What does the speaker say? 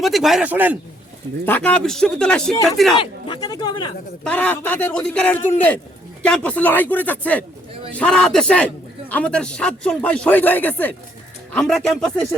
সাংবাদিক ভাইরা শোনেন, ঢাকা বিশ্ববিদ্যালয়ের শিক্ষার্থীরা তারা তাদের অধিকারের জন্য ক্যাম্পাসে লড়াই করে যাচ্ছে। সারা দেশে আমাদের 7 জন ভাই শহীদ হয়ে গেছে। আমরা ক্যাম্পাসে এসে।